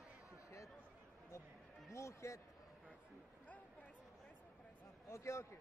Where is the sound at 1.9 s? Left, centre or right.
Left.